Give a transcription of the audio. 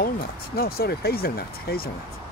Walnut. No, sorry, hazelnut. Hazelnut.